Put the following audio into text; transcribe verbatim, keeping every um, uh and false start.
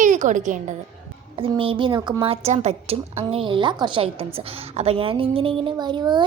എഴുതി കൊടുക്കേണ്ടത്. അത് മേ ബി നമുക്ക് മാറ്റാൻ പറ്റും, അങ്ങനെയുള്ള കുറച്ച് ഐറ്റംസ്. അപ്പോൾ ഞാൻ ഇങ്ങനെ ഇങ്ങനെ വാരി.